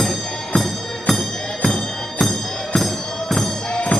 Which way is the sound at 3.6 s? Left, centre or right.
Left.